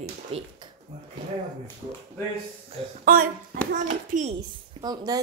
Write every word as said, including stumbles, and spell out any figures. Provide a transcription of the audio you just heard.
Big. Okay, we've got this. Oh, I found a piece from the.